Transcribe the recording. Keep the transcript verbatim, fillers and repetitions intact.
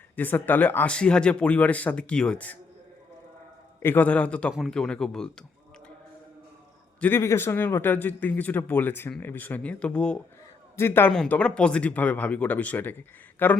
যে স্যার তাহলে আশি হাজার পরিবারের সাথে কী হয়েছে? এই কথাটা হয়তো তখন কেউ না কেউ বলতো। যদিও বিকাশ রঞ্জন ভট্টাচার্য তিনি কিছুটা বলেছেন এ বিষয় নিয়ে, তবুও যে তার মন্তব্য, আমরা পজিটিভভাবে ভাবি গোটা বিষয়টাকে, কারণ।